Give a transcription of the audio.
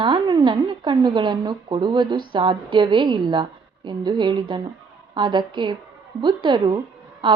ನಾನು ನನ್ನ ಕಣ್ಣುಗಳನ್ನು ಕೊಡುವುದು ಸಾಧ್ಯವೇ ಇಲ್ಲ ಎಂದು ಹೇಳಿದನು. ಅದಕ್ಕೆ ಬುದ್ಧರು.